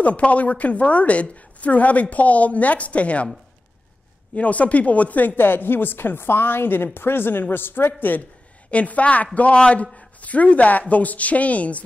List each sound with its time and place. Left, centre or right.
0.0 s a woman's voice: left
4.4 s speech: left
8.2 s a man's voice: left